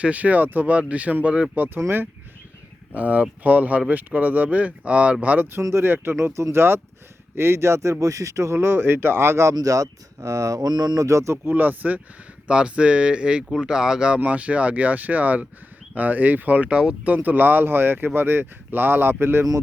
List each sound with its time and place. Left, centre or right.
0.0 s speech: right
2.9 s speech: right
5.8 s speech: right
9.6 s speech: right
11.0 s speech: right
11.4 s speech: right